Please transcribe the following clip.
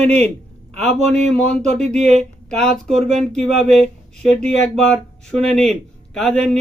নিন। আপনি মন্ত্রটি দিয়ে কাজ করবেন কিভাবে সেটি একবার শুনে নিন। কাজের।